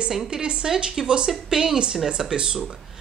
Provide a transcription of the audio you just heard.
É interessante que você pense nessa pessoa.